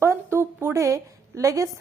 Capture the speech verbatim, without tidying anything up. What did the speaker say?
पण तू पुढे लगेच.